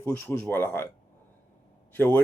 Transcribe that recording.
ফুসফুস বলা হয়। সে।